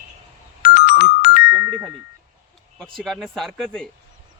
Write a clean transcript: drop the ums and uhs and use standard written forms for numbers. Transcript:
आणि कोंबडी खाली पक्षी काढण्यासारखंच आहे.